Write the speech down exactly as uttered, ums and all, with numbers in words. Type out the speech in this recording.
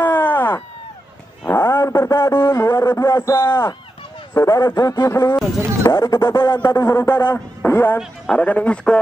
Hampir tadi luar biasa. Saudara Zulkifli dari kebobolan tadi saudara. Ian arahkan Isko.